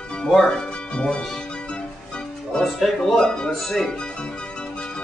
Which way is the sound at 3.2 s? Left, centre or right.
Centre.